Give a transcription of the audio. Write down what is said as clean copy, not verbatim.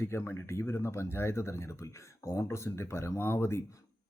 വേണ്ടിയിട്ട് ഈ വരുന്ന പഞ്ചായത്ത് തെരഞ്ഞെടുപ്പിൽ കോൺഗ്രസിൻ്റെ പരമാവധി.